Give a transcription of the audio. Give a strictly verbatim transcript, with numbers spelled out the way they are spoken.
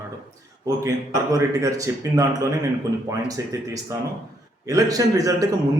Okay, Bhargav Reddy గారు చెప్పిన దాంట్లోనే నేను కొన్ని పాయింట్స్ అయితే తీస్తాను. ఎలక్షన్ రిజల్ట్కి ముందు.